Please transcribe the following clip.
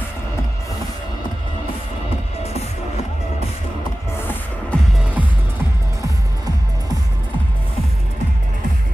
(no speech)